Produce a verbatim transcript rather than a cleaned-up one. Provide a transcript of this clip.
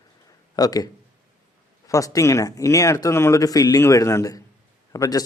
Okay, first ഇങ്ങനെ. ഇനി അടുത്ത് നമ്മളൊരു ഫില്ലിങ് വരുന്നുണ്ട്. അപ്പോൾ ജസ്റ്റ്.